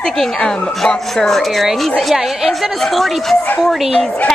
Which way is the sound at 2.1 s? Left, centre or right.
Centre.